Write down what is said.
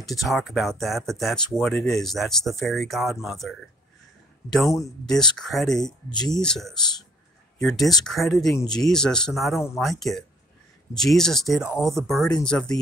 To talk about that, but that's what it is. That's the fairy godmother. Don't discredit Jesus. You're discrediting Jesus, and I don't like it. Jesus did all the burdens of the